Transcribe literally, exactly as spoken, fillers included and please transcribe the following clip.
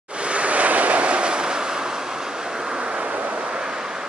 (no speech)